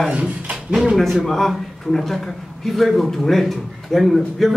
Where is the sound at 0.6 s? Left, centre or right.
Centre.